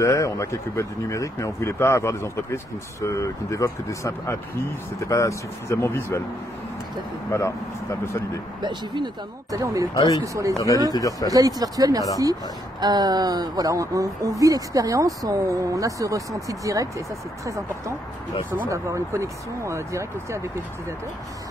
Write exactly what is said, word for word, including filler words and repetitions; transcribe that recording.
On a quelques boîtes du numérique, mais on ne voulait pas avoir des entreprises qui ne, se, qui ne développent que des simples applis. C'était pas suffisamment visuel. Tout à fait. Voilà, c'est un peu ça l'idée. Bah, j'ai vu notamment, vous savez, on met le casque Ah oui, sur les yeux. Réalité virtuelle. Réalité virtuelle, merci. Voilà, ouais. Euh, voilà, on, on, on vit l'expérience, on, on a ce ressenti direct, et ça c'est très important, justement, Ouais, c'est ça. D'avoir une connexion euh, directe aussi avec les utilisateurs.